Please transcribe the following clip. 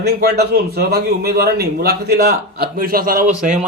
Turning point असून सहभागी उमेदवारांनी मुलाखतीला आत्मविश्वासानं व संयमानं.